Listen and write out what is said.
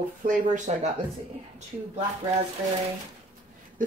Flavor, so I got, let's see, 2 black raspberry.